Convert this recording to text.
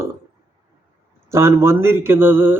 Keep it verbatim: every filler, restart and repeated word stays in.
താൻ വന്നിരിക്കുന്നത്.